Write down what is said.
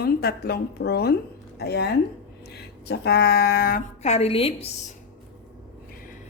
Tatlong prawn. Ayan. Tsaka curry leaves.